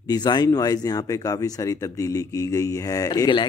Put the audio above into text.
Design wise यहाँ पे काफ़ी सारी तब्दीली की गई है।